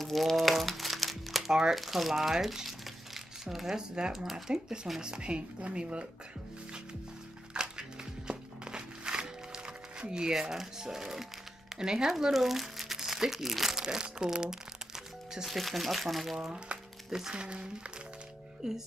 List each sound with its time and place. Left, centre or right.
0.0 s crumpling: centre
1.5 s speech: centre
7.5 s music: centre
11.8 s speech: centre
15.3 s speech: centre
16.3 s crumpling: centre
17.3 s speech: centre